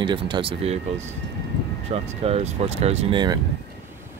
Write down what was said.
Different types of vehicles. Trucks, cars, sports cars, you name it.